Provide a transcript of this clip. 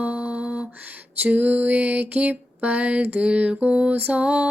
주의 깃발 들고서.